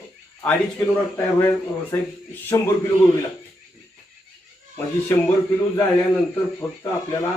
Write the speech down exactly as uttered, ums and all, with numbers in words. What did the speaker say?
अडीच किलो राख तयार व्हायला साहेब शंभर किलो गौरी लागते. म्हणजे शंभर किलो जाळल्यानंतर फक्त आपल्याला.